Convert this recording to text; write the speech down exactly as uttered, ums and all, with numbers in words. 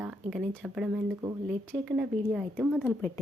ఇంకా నేను చెప్పడం ఎందుకు, లేట్ చేయకుండా వీడియో అయితే మొదలు పెట్టే.